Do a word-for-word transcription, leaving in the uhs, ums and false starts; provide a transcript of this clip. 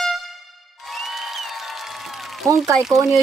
今回購入